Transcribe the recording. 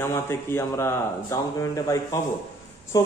ইয়ামাতে কি আমরা ডাউন পেমেন্টে বাইক পাবো? সো